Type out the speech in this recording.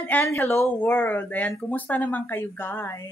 And hello world! Ayan, kumusta naman kayo guys?